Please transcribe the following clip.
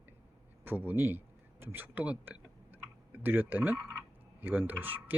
부분이 좀 속도가 느렸다면 이건 더 쉽게.